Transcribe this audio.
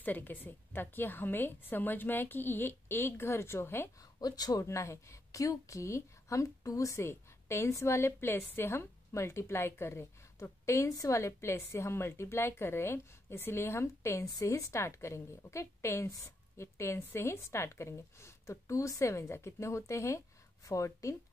तरीके से, ताकि हमें समझ में आए कि ये एक घर जो है वो छोड़ना है, क्योंकि हम 2 से टेंस वाले प्लेस से हम मल्टीप्लाई कर रहे हैं, तो टेंस वाले प्लेस से हम मल्टीप्लाई कर रहे हैं, इसलिए हम टेंस से ही स्टार्ट करेंगे। ओके, टेंस, ये टेंस से ही स्टार्ट करेंगे। तो 2 7 जा कितने होते हैं? 14।